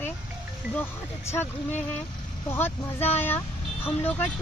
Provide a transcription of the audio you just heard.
बहुत अच्छा घूमे हैं, बहुत मज़ा आया। हम लोग का।